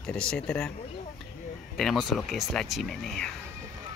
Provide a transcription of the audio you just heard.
Etcétera. Tenemos lo que es la chimenea.